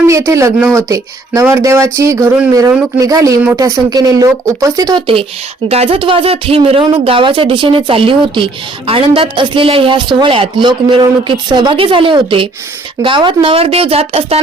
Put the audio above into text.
येथे लग्न होते. नवरदेवाची घरून मिरवणूक निघाली. मोठ्या संख्येने लोक उपस्थित होते. गाजत वाजत ही मिरवणूक गावाच्या दिशेने चालली होती. आनंदात असलेल्या ह्या सोहळ्यात लोक मिरवणुकीत सहभागी झाले होते. गावात नवरदेव जात असताना.